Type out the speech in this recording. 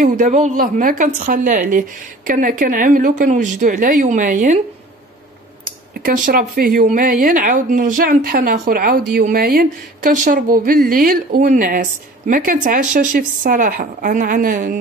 ودابا والله ما كنتخلى عليه، كنعملو كنوجدو على يومين، كنشرب فيه يومين، عاود نرجع نطحن آخر عاود يومين، كنشربو بالليل والنعاس. ما كنتعشاش في الصراحة. أنا.